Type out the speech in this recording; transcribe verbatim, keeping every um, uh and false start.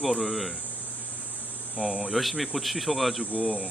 거를 어, 열심히 고치셔가지고.